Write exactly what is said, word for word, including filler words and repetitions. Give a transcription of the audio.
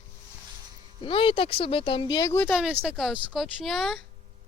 No i tak sobie tam biegły, tam jest taka odskocznia.